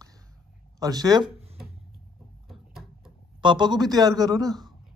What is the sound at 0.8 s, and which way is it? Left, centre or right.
Speech, centre.